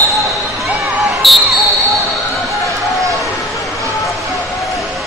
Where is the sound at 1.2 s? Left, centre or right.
Centre.